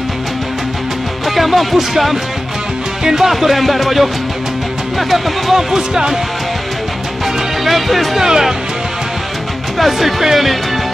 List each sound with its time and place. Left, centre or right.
1.3 s speech: centre
5.8 s music: centre
7.6 s speech: centre
8.2 s music: centre
9.8 s speech: centre